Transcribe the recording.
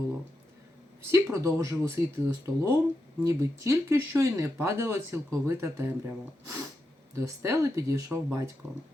Всі продовжили сидіти за столом, ніби тільки що й не падала цілковита темрява. До Стели підійшов батько.